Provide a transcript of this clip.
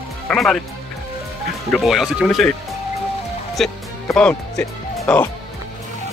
Come on, buddy. Good boy, I'll sit you in the shade. Sit. Capone, sit. Oh.